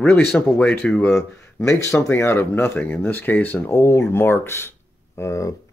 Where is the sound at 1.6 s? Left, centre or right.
Left.